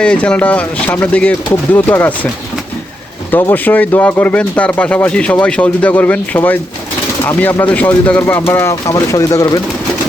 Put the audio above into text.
এই চ্যানেলটা সামনের দিকে খুব দ্রুত আগাচ্ছে। তো অবশ্যই দোয়া করবেন, তার পাশাপাশি সবাই সহযোগিতা করবেন। সবাই, আমি আপনাদের সহযোগিতা করবো, আপনারা আমাদের সহযোগিতা করবেন।